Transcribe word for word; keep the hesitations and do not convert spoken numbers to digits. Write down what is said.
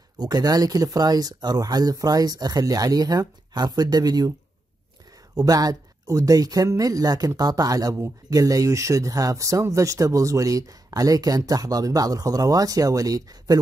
وكذلك ال fries، أروح على ال fries أخلي عليها حرف ال W. وبعد وده يكمل لكن قاطع الأبو، قال له: you should have some vegetables وليد، عليك أن تحظى ببعض الخضروات يا وليد.